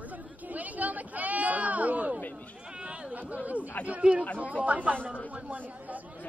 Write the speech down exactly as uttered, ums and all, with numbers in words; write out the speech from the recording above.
Way to go, Mikhail! Maybe. I don't, I don't think Beautiful ball by number twenty-seven.